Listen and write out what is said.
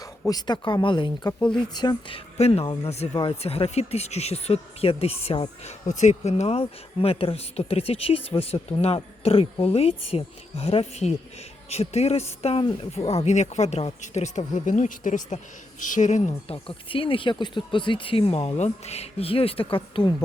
Ось така маленька полиця, пенал називається, графіт 1650. Оцей пенал метр 136 висоту на три полиці, графіт 400, а він як квадрат, 400 в глибину, 400 в ширину. Так, акційних якось тут позицій мало. Є ось така тумба.